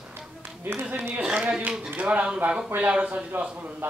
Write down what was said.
निर्देशक निकेश खड्काज्यू भिडियोबाट आउनु भएको, पहिला एउटा चलचित्र असफल हुनुभएको।